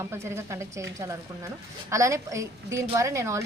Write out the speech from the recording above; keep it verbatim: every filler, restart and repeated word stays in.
కంపల్సరీగా కండక్ట్ చేయించాలనుకుంటున్నాను. అలానే దీని ద్వారా నేను ఆల్రెడీ.